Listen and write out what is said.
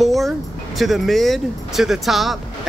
Floor to the mid to the top.